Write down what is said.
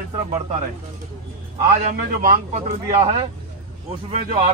इस तरफ बढ़ता रहे। आज हमने जो मांग पत्र दिया है उसमें जो।